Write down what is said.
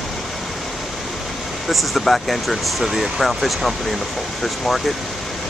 This is the back entrance to the Crown Fish Company in the Fulton Fish Market.